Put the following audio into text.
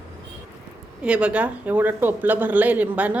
हे बघा, एवढं टोपलं भरलंय लिंबानं.